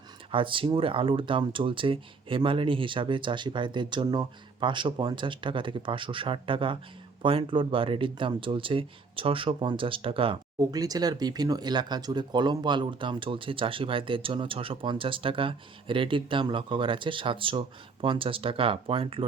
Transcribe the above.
আজ সিঙ্গুরে আলুর দাম চলছে হেমালিনী হিসাবে চাষি ভাইদের জন্য 550 টাকা থেকে 560 টাকা। পয়েন্ট লোড বা রেডির দাম চলছে 650 টাকা। হুগলি জেলার বিভিন্ন এলাকা জুড়ে কলম্বো আলুর দাম চলছে চাষি ভাইদের জন্য 650 টাকা। রেডির দাম লক্ষ্য করা যাচ্ছে 750 টাকা। Point load.